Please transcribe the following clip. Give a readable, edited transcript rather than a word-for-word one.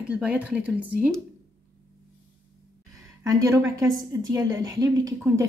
البياض خليته للتزيين. عندي ربع كاس ديال الحليب اللي كيكون دافي.